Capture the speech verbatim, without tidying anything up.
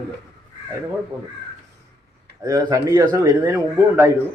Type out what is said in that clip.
അതിന് കുഴപ്പമൊന്നുമില്ല. അത് സണ്ണി ജോസഫ് വരുന്നതിന് മുമ്പും ഉണ്ടായിരുന്നു.